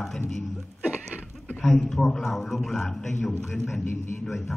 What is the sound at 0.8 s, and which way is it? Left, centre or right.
Goat, right.